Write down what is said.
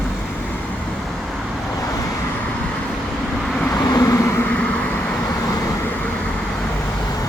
(no speech)